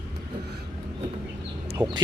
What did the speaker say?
6